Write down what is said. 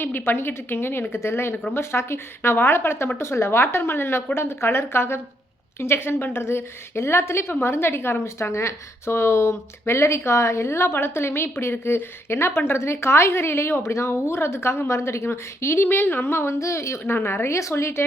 இப்படி பண்ணிக்கிட்டு இருக்கீங்கன்னு எனக்கு தெரியல. எனக்கு ரொம்ப ஷாக்கிங். நான் வாழைப்பழத்தை மட்டும் சொல்ல, வாட்டர் மெலனில் கூட அந்த கலருக்காக இன்ஜெக்ஷன் பண்ணுறது எல்லாத்துலேயும் இப்போ மருந்து அடிக்க ஆரம்பிச்சிட்டாங்க. ஸோ வெள்ளரிக்காய் எல்லா பழத்துலையுமே இப்படி இருக்குது. என்ன பண்ணுறதுனே, காய்கறிலேயும் அப்படி தான் ஊறுறதுக்காக மருந்து அடிக்கணும். இனிமேல் நம்ம வந்து நான் நிறைய சொல்லிட்டேன்.